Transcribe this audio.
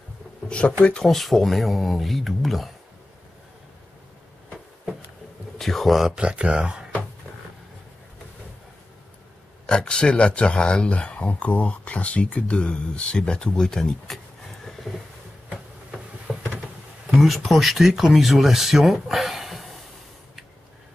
Ça peut être transformé en lit double. Tiroir, placard. Accès latéral, encore classique de ces bateaux britanniques. Mousse projetée comme isolation.